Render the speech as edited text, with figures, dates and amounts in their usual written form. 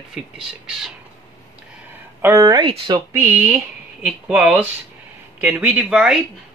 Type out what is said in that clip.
56. Alright, so P equals, can we divide?